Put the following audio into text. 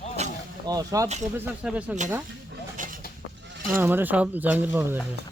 ও, সব প্রফেসর সাহেবের সঙ্গে না? হ্যাঁ, আমাদের সব জাহাঙ্গীর বাবা।